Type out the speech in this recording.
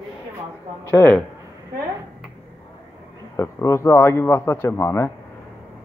Չէ։ Չէ։ Պրոստը ահագին վախտա չեմ հանե։